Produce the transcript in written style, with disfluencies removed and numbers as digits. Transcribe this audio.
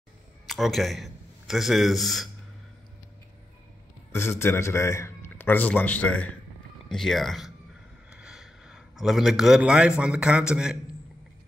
Okay, this is dinner today. Or this is lunch today. Yeah. Living the good life on the continent.